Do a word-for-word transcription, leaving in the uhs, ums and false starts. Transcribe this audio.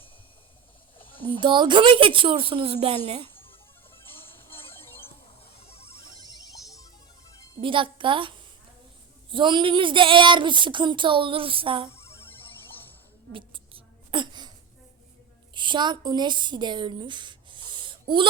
Dalga mı geçiyorsunuz benimle? Bir dakika. Zombimizde eğer bir sıkıntı olursa bittik. Şu an Unessi de ölmüş. Ula.